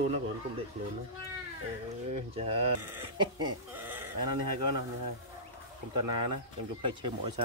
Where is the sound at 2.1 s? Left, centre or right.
Centre.